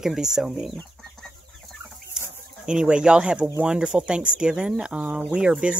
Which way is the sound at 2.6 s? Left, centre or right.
Centre.